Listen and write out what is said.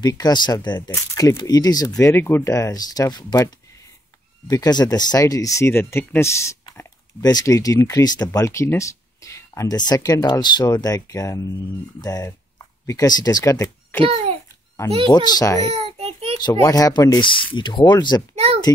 Because of the clip, it is a very good stuff, but because of the side, you see the thickness, basically it increased the bulkiness. And the second also, like because it has got the clip on both sides, so what happened is it holds the thing.